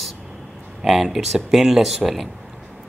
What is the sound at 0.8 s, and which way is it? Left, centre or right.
Speech, centre.